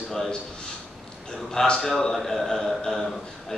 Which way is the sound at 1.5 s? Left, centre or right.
Centre.